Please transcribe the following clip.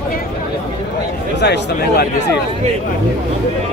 Lo sai che ci stanno le guardie, sì.